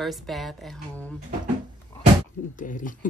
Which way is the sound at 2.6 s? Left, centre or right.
Left.